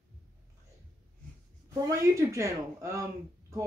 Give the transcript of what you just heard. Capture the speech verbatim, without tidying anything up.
For my YouTube channel, um, called.